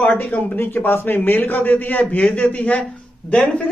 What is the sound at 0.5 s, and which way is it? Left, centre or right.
Speech, left.